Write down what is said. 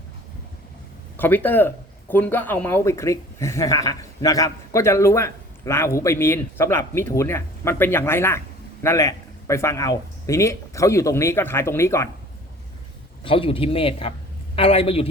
คอมพิวเตอร์คุณก็เอาเมาส์ไปคลิก นะครับ ก็จะรู้ว่าราหูไปมีนสำหรับมิถุนเนี่ยมันเป็นอย่างไรล่ะ นั่นแหละ ไปฟังเอา ทีนี้เขาอยู่ตรงนี้ก็ถ่ายตรงนี้ก่อน เขาอยู่ที่เมษครับ อะไรมาอยู่ที่